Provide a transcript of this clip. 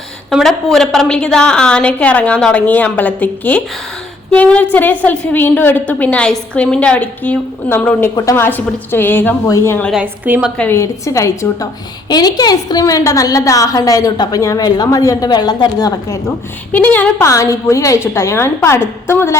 നമ്മുടെ പൂരപ്പറമ്പിലേക്ക് ഇതാ ആനയൊക്കെ ഇറങ്ങാൻ തുടങ്ങി അമ്പലത്തേക്ക്. ഞങ്ങളൊരു ചെറിയ സെൽഫി വീണ്ടും എടുത്തു. പിന്നെ ഐസ്ക്രീമിന്റെ അവിടേക്ക് നമ്മുടെ ഉണ്ണിക്കുട്ടൻ വാശി പിടിച്ചിട്ട് വേഗം പോയി ഞങ്ങളൊരു ഐസ്ക്രീമൊക്കെ മേടിച്ച് കഴിച്ചു കേട്ടോ. എനിക്ക് ഐസ്ക്രീം വേണ്ട, നല്ല ദാഹം ഉണ്ടായിരുന്നു കേട്ടോ. അപ്പോൾ ഞാൻ വെള്ളം മതി പറഞ്ഞിട്ട് വെള്ളം തിരഞ്ഞ് നടക്കായിരുന്നു. പിന്നെ ഞാൻ പാനിപ്പൂരി കഴിച്ചു കേട്ടോ. ഞാനിപ്പോൾ അടുത്ത് മുതൽ.